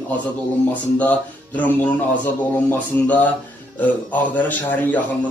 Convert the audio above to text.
Azad olunmasında, Drımbunun azad olunmasında, Ağdərə şəhərin yaxınlığında.